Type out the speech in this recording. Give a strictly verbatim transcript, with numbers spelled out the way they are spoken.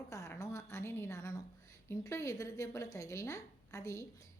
కారణం అని నేను అనను. ఇంట్లో ఎదురు దెబ్బలు తగిలినా అది.